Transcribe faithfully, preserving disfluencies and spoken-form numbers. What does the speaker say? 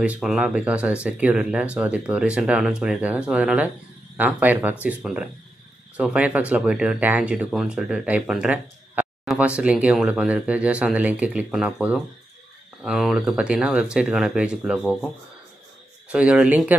Use பண்ணலாம், because அது secure இல்லை. ஸோ அது இப்போ ரீசெண்டாக அனௌன்ஸ் பண்ணியிருக்காங்க. ஸோ அதனால் நான் ஃபயர்ஃபாக்ஸ் யூஸ் பண்ணுறேன். ஸோ ஃபயர்ஃபாக்ஸில் போய்ட்டு டேஞ்சிட்டுக்கோன்னு சொல்லிட்டு டைப் பண்ணுறேன். ஃபஸ்ட் லிங்கே உங்களுக்கு வந்திருக்கு. ஜஸ்ட் அந்த லிங்க்கை கிளிக் பண்ணால் போதும், உங்களுக்கு பார்த்தீங்கன்னா வெப்சைட்டுக்கான பேஜுக்குள்ளே போகும். ஸோ இதோட லிங்க்கை